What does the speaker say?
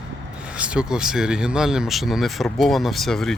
Стекла всі оригінальні, машина не фарбована, вся в рідній.